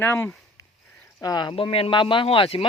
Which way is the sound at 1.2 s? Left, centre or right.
Left.